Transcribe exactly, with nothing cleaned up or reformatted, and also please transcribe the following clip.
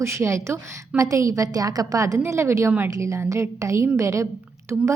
ಖುಷಿ ಆಯಿತು. ಮತ್ತು ಇವತ್ತು ಯಾಕಪ್ಪ ಅದನ್ನೆಲ್ಲ ವಿಡಿಯೋ ಮಾಡಲಿಲ್ಲ ಅಂದರೆ ಟೈಮ್ ಬೇರೆ ತುಂಬ.